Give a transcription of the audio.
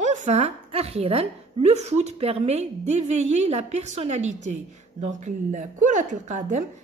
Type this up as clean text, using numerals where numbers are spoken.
Enfin, أخيرا, le foot permet d'éveiller la personnalité. Donc كرة القدم.